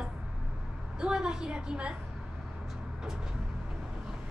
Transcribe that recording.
ドアが開きます。